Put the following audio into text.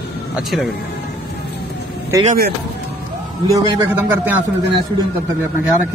अच्छी लग रही है। ठीक है, फिर वीडियो को यहीं पे खत्म करते हैं। आपसे मिलते हैं नेक्स्ट वीडियो में, तब तक के लिए अपना ख्याल रखें।